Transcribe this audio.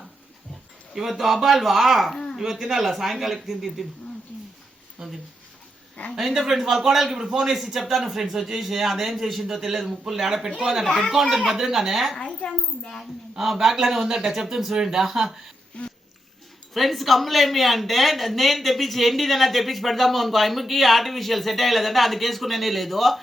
ಇವತ್ತು ಹಬ್ಬ ಅಲ್ವಾ? ಇವತ್ತು ತಿನ್ನಲ್ಲ, సాయంకాలకి తిని తిని తిని. అయితే ఫ్రెండ్స్, వాళ్ళ కోడలికి ఇప్పుడు ఫోన్ వేసి చెప్తాను ఫ్రెండ్స్. వచ్చేసి అదేం చేసిందో తెలియదు. ముక్కులు ఏడ పెట్టుకోవాలంట, పెట్టుకోంటాను భద్రంగానే. బ్యాగ్లోనే ఉందట, చెప్తుంది చూడండి ఫ్రెండ్స్. కమ్ములేమి అంటే నేను తెప్పించి ఎండిదైనా తెప్పించి పెడదాము అనుకో, అమ్మకి ఆర్టిఫిషియల్ సెట్ అయ్యలేదంటే అది వేసుకునేనే లేదు.